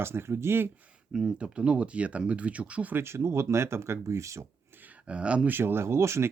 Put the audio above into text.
Людей. Тобто, ну от є там Медведчук, Шуфрич, ну от на этом как бы и все. А ну ще Олег Волошин.